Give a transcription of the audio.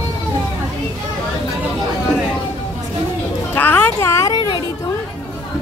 कहाँ जा रहे डैडी तुम?